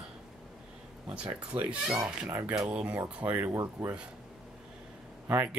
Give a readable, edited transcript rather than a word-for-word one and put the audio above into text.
Once that clay's soft and I've got a little more clay to work with. All right.